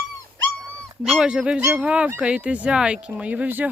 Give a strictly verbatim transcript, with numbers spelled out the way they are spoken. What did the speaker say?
Боже, ви вже гавкаєте, зайки мої, ви вже.